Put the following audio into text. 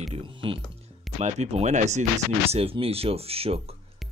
Video. My people, when I see this news, sef me sure shock.